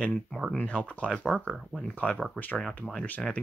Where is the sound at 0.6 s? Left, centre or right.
Left.